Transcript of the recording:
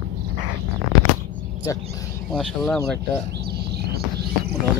যাক মাশাআল্লাহ, আমরা একটা মোটামুটি।